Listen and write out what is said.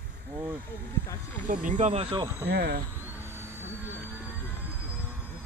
또 민감하셔. 예.